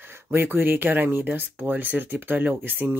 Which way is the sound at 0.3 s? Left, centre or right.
Right.